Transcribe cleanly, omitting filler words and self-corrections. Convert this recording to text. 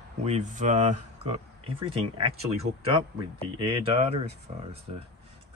We've got everything actually hooked up with the air data as far as the